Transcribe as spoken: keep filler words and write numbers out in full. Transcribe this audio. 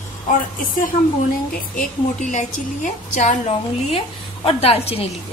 और इसे हम भूनेंगे। एक मोटी इलायची लिए, चार लौंग लिए और दालचीनी लिए।